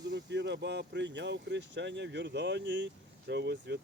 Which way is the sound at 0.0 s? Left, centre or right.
Right.